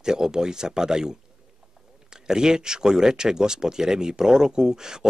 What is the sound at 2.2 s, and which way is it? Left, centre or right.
Speech, right.